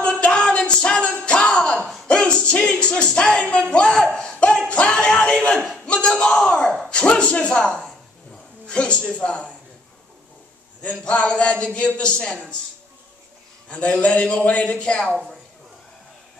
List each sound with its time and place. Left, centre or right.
0.2 s music: left
1.2 s a sound: centre
2.0 s music: left
3.7 s a sound: centre
5.9 s crowd: left
6.3 s a sound: centre
6.9 s a man's voice: left
10.8 s a man's voice: left
13.7 s a man's voice: left